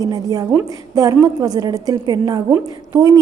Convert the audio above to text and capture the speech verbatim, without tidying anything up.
நதியாகவும், தர்மத்வஜரிடத்தில் பெண்ணாகவும், தூய்மை.